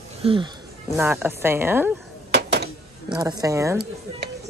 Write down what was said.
Not a fan. Not a fan.